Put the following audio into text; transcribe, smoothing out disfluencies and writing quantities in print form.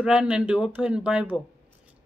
Run and open Bible.